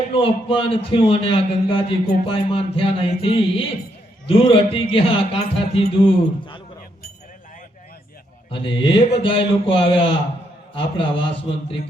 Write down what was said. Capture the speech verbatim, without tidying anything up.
નું અપમાન થયું અને આ ગંગાજી કોપાયમાન થયા, અહીંથી દૂર હટી ગયા, કાંઠાથી દૂર. અને એ બધા લોકો આવ્યા આપણા વાસવંત.